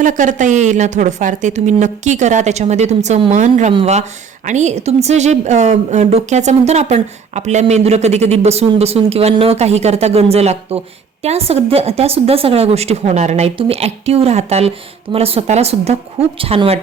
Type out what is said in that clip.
मला करता येईल ना थोडंफार ते तुम्ही नक्की करा. त्याच्यामध्ये तुमचं मन रमवा आणि तुमचं जे डोक्याचं म्हणतो ना आपण, आपल्या मेंदूला कधी कधी बसून बसून किंवा न काही करता गंज लागतो, त्यासुद्धा सगळ्या गोष्टी होणार नाही. तुम्ही ॲक्टिव्ह राहताल, तुम्हाला स्वतःला सुद्धा खूप छान वाटेल.